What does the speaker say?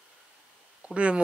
これも。